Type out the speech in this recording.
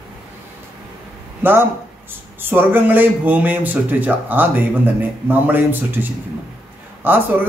നാം സ്വർഗങ്ങളെയും ഭൂമിയെയും സൃഷ്ടിച്ച ആ ദൈവം തന്നെ നമ്മളെയും സൃഷ്ടിച്ചിരിക്കുന്നു. ആ സ്വർഗ